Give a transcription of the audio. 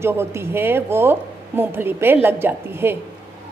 जो होती है वो मूंगफली पे लग जाती है।